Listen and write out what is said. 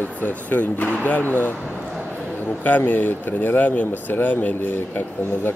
Все индивидуально, руками, тренерами, мастерами или как-то на заказ.